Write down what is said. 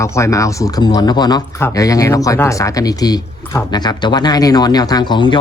เราค่อยมาเอาสูตรคำนวณนะพ่อเนาะ ครับ เดี๋ยวยังไงเราค่อยปรึกษากันอีกที ครับ นะครับแต่ว่าได้แน่นอนแนวทางของลุงยอด